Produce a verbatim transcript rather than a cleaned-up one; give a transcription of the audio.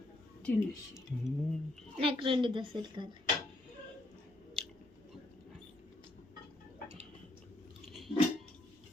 తినేసి. నాకు రెండు దోశలు కావాలి.